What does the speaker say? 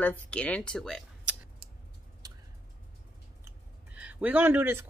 Let's get into it. We're going to do this.